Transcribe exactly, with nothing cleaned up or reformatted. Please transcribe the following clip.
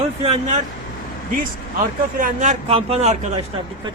Ön frenler disk, arka frenler kampana arkadaşlar. Dikkat.